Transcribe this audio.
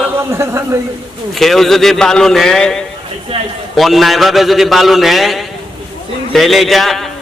কেউ যদি বালু নেয়, অন্যায়ভাবে যদি বালু নেয়, তাহলে এটা।